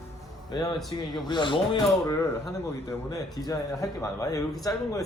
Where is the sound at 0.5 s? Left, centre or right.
Centre.